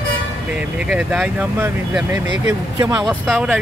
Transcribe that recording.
මේක එදා ඉඳන්ම මේකේ උච්චම අවස්ථාවට.